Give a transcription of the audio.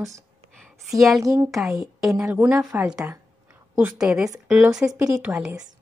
Si alguien cae en alguna falta, ustedes los espirituales.